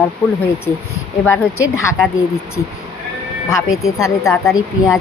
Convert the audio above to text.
Colourful হয়েছে। এবার হচ্ছে ঢাকা দিয়ে দিচ্ছি। ভাপেতে তাহলে তাড়াতাড়ি পেঁয়াজ।